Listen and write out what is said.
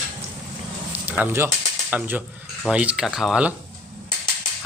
આમ જો, આમ જો, હું હિંચકા ખાવા. હાલો.